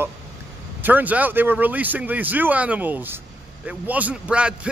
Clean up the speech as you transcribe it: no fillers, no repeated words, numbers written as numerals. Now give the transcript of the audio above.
Turns out they were releasing the zoo animals. It wasn't Brad Pitt.